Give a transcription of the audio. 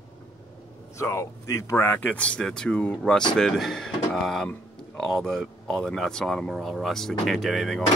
So these brackets, they're too rusted. All the nuts on them are all rusted. Can't get anything on.